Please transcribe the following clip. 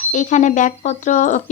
এইখানে ব্যাগপত্র।